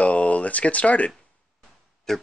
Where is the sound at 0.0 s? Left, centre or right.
Left.